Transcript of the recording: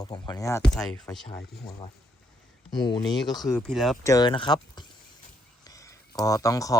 ผมขออนุญาตใส่ไฟฉายที่หัวก่อน หมู่นี้ก็คือพี่เลิฟเจอนะครับ ก็ต้องขอ